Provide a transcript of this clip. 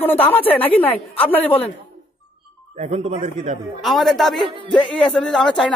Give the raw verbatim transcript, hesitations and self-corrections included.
কোনো দাম আছে নাকি নাই? আপনারাই বলেন। এখন তোমাদের কি দাবি? আমাদের দাবি যে এই এসএমসি আমরা চাই না।